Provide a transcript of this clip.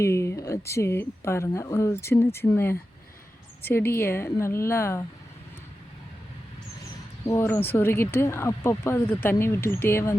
வச்சு பாருங்கள், ஒரு சின்ன சின்ன செடியை நல்லா ஓரம் சொருகிட்டு அப்பப்போ அதுக்கு தண்ணி விட்டுக்கிட்டே.